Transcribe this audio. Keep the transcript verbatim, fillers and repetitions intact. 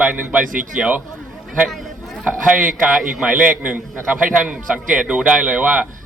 ใบหนึ่งใบสีเขียวให้ ให้กาอีกหมายเลขหนึ่งนะครับ ให้ท่านสังเกตดูได้เลยว่า